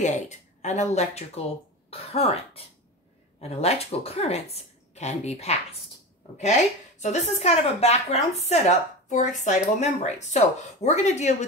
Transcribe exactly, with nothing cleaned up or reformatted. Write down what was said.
An electrical current. And electrical currents can be passed, okay? So this is kind of a background setup for excitable membranes. So we're gonna deal with